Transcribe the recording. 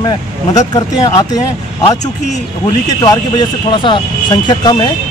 में मदद करते हैं, आते हैं। आज चूँकि होली के त्यौहार की वजह से थोड़ा सा संख्या कम है।